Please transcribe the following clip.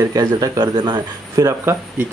Cash data कर देना है। फिर आपका।